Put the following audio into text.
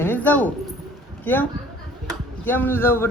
નહીં જવું? કેમ કેમ નહીં જવું?